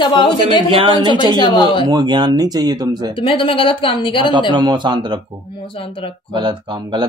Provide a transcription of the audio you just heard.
तुमसे मैं ज्ञान नहीं चाहिए, मोए ज्ञान नहीं चाहिए तुमसे। तो मैं तुम्हें गलत काम नहीं करन। हाँ, तो अपना मुंह शांत रखो। मुंह शांत रखो। गलत काम, गलत।